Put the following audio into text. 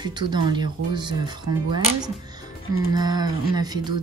Plutôt dans les roses framboises. On a fait d'autres.